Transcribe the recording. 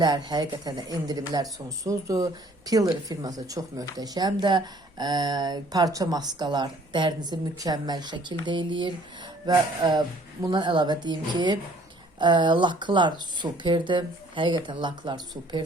Həqiqətən də endirimlər sonsuzdur. Pillar firması çox möhtəşəmdir. Parça maskalar dərinizi mükəmməl şəkildə eləyir və bundan əlavə deyim ki, laklar superdir. Həqiqətən laklar superdir.